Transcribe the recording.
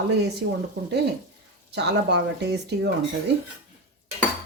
వేసి వండుకుంటే చాలా బాగా టేస్టీగా ఉంటుంది.